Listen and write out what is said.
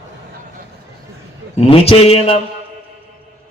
নিচে এলাম।